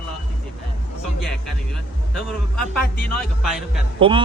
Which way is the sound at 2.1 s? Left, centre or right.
Centre.